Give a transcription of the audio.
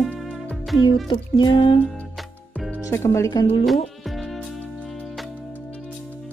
YouTube-nya saya kembalikan dulu.